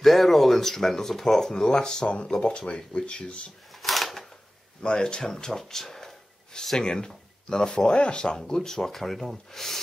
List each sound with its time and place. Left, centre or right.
0.0 s speech: centre; by 3.4 s left
3.7 s a sound: centre
4.8 s speech: left
6.8 s speech: left
8.5 s speech: centre